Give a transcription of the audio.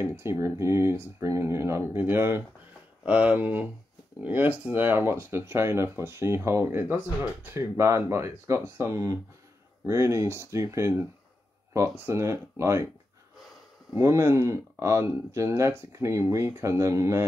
T Reviews, bringing you another video. Yesterday I watched the trailer for She-Hulk. It doesn't look too bad, but it's got some really stupid plots in it. Like, women are genetically weaker than men.